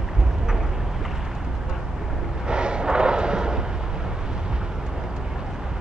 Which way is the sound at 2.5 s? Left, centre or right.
Right.